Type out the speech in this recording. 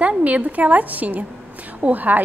Medo que ela tinha. O raio.